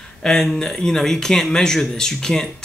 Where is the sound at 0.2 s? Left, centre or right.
Centre.